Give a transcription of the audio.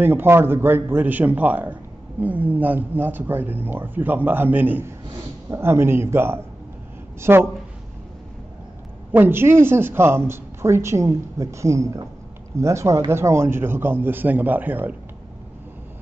Being a part of the great British Empire. Not so great anymore if you're talking about how many you've got. So when Jesus comes preaching the kingdom, and that's where I wanted you to hook on this thing about Herod.